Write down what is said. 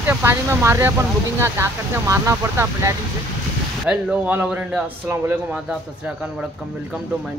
पानी में मार रहे हैं अपन बुकिंग क्या करते हैं, मारना पड़ता है प्लानिंग से। Hello all over India, अस्सलाम वालेकुम, आदाब, सत श्री अकाल, वड़क्कम, welcome to my.